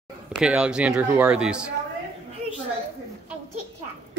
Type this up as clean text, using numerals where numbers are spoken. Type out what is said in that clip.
Okay, Alexandra, who are these? Hershey and Kit Kat.